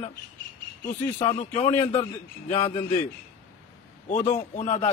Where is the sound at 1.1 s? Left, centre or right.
Left.